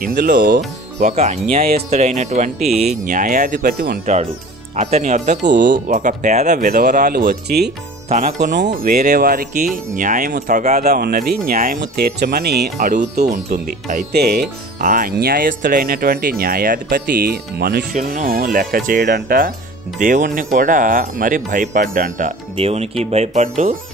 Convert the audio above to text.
ఇందులో ఒక అన్యాయస్తుడైనటువంటి న్యాయాధిపతి ఉంటాడు. అతని వద్దకు ఒక పేద విధవరాలు వచ్చి తనకును వేరే వారికి న్యాయము తగాదా ఉన్నది, న్యాయము తీర్చమని అడుగుతూ ఉంటుంది. అయితే ఆ అన్యాయస్తుడైనటువంటి న్యాయాధిపతి మనుష్యులను లెక్క చేయడంట, దేవుణ్ణి కూడా మరి భయపడ్డంట. దేవునికి భయపడ్డు,